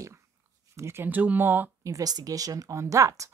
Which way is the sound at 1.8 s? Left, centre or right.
Right.